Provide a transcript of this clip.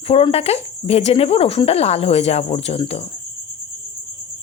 ফোড়নটাকে ভেজে নেব রসুনটা লাল হয়ে যাওয়া পর্যন্ত।